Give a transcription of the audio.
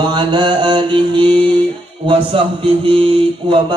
Wa ala alihi wa sahbihi wa.